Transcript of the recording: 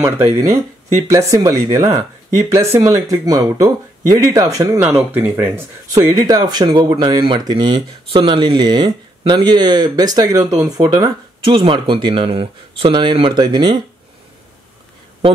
ಮಾಡ್ತಾ ಇದ್ದೀನಿ, ಈ ಪ್ಲಸ್ ಸಿಂಬಲ್ ಇದೆಯಲ್ಲ, ಈ plus symbol click ಮಾಡಿಬಿಟ್ಟು ಎಡಿಟ್ ಆಪ್ಷನ್ಗೆ ನಾನು ಹೋಗ್ತೀನಿ friends. So edit ಆಪ್ಷನ್ಗೆ ಹೋಗ್ಬಿಟ್ಟು ನಾನು ಏನು ಮಾಡ್ತೀನಿ, ಸೊ ನಾನು ಇಲ್ಲಿ ನನಗೆ ಬೆಸ್ಟ್ ಆಗಿರುವಂಥ ಒಂದು ಫೋಟೋನ ಚೂಸ್ ಮಾಡ್ಕೊತೀನಿ ನಾನು. ಸೊ ನಾನು ಏನು ಮಾಡ್ತಾ ಇದ್ದೀನಿ,